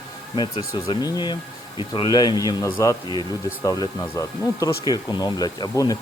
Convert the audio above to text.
Ми це все замінюємо, відправляємо їм назад, і люди ставлять назад. Ну, трошки економлять або не.